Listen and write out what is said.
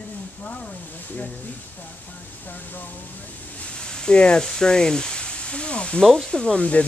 Flowering, but it's got seed stock when it started all over it. Yeah, it's strange. I know. Most of them did.